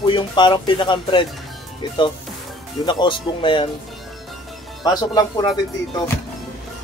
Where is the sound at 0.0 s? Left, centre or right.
Centre.